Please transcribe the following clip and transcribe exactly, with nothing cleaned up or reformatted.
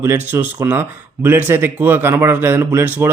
Bullets చూసుకున్నాం. Bullets అయితే ఎక్కువగా కనబడట్లేదండి. బుల్లెట్స్ కూడా.